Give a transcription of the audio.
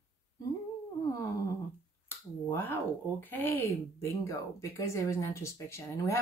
Wow, okay, bingo, because there is an introspection. And we have